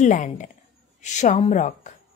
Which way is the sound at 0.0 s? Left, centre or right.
Left.